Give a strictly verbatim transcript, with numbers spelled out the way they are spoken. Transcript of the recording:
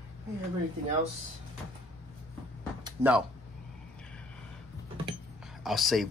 You have anything else? No. I'll save.